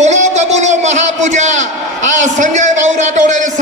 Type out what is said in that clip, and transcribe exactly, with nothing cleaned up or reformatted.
बोलो तो बोलो महापूजा। आ संजय भाऊ राठोड।